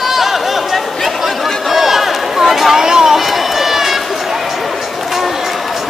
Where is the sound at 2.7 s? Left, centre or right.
Centre.